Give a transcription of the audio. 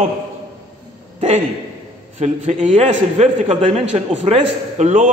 تاني في قياس ال vertical dimension of wrist ال lower.